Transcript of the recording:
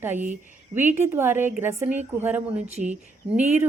ఉంటాయి. వీటి ద్వారా గ్రసనీ కుహరము నుంచి నీరు.